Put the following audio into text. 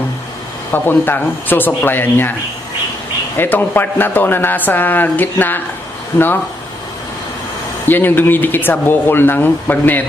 Papuntang susuplayan niya. Itong part na to na nasa gitna, no? Yan yung dumidikit sa bukol ng magneto.